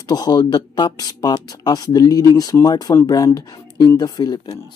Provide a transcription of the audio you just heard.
To hold the top spot as the leading smartphone brand in the Philippines.